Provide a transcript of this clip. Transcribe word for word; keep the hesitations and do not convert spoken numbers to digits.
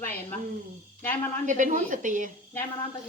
ไว้เห็นปะ อืม ย้ายมานอน เฮ็ดเป็นโฮมสเตย์ ย้ายมานอนตะ